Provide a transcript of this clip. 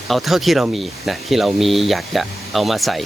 เอาเท่าที่เรามีนะที่เรามีอยากจะเอามาใส่